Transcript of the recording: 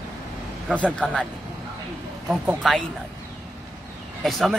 Russell Canales, con cocaína. Eso me